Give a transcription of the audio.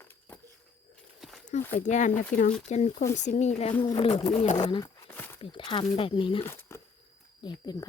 เฮาก็ย่านนะพี่น้อง จนคงสิมีแล้วงูเหลือมอีหยังนะ เป็นถ้ำแบบนี้นะ เดี๋ยวเป็น